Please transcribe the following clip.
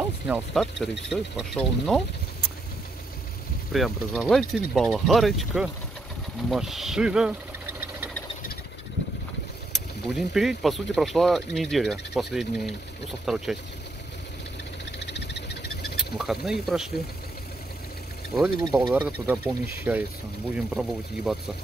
Снял стартер и все, и пошел. Но преобразователь, болгарочка, машина. Будем пилить. По сути, прошла неделя с последней, ну, со второй части. Выходные прошли. Вроде бы болгарка туда помещается. Будем пробовать ебаться.